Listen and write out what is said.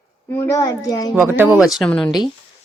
మూడో అధ్యాయం 1వ వచనం నుండి.